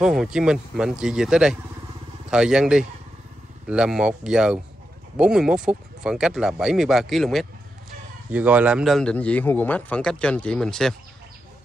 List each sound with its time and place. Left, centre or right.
0.0 s a man's voice: centre